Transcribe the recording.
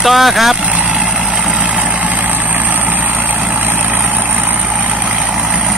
ต่อครับ